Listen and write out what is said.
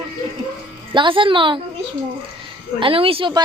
Lakasan mo. Wish mo? Anong wish mo para